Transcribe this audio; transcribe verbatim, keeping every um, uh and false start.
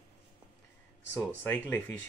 So cycle efficiency.